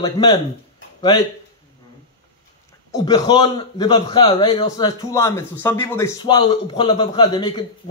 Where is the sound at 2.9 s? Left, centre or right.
Centre.